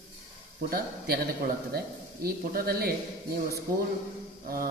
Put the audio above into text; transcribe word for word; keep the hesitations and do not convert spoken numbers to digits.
ಪುಟ ತೆರೆದುಕೊಳ್ಳುತ್ತದೆ. ಈ ಪುಟದಲ್ಲಿ ನೀವು ಸ್ಕೂಲ್.